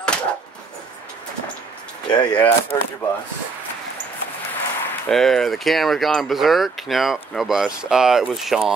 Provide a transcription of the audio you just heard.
Yeah, I heard your bus. There, the camera's gone berserk. No, no bus. It was Sean.